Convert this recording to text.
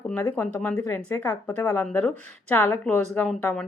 ఉన్నది కొంతమంది ఫ్రెండ్సే. కాకపోతే వాళ్ళందరూ చాలా క్లోజ్గా ఉంటామండి.